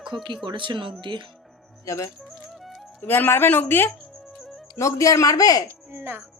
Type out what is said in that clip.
দেখো কি করেছে নখ দিয়ে। যাবে। তুমি আর মারবে নখ দিয়ে? নখ দিয়ে আর মারবে? না।